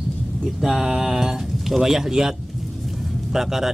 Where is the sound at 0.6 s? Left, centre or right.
Centre.